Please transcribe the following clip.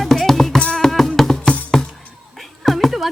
দেরি গাম। আমি তোমাকে।